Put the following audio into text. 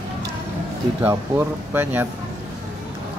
Di dapur penyet.